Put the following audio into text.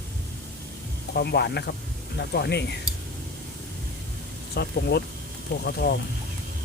ความหวานนะครับ แล้วก็นี่ ซอสปรุงรสภูเขาทอง